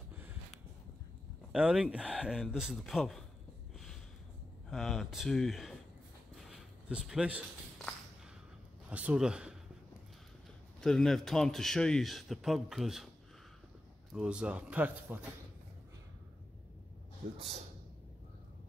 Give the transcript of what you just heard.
Outing, and this is the pub to this place. I sort of didn't have time to show you the pub because it was packed, but it's